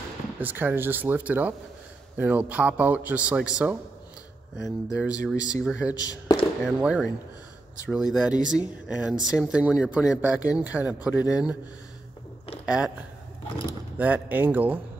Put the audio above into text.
is kind of just lift it up and it'll pop out just like so. And there's your receiver hitch and wiring. It's really that easy. And same thing when you're putting it back in, kind of put it in at that angle.